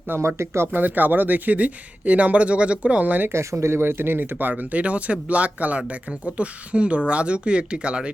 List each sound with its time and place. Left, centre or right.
0.1 s speech: right
0.8 s speech: right
3.2 s speech: right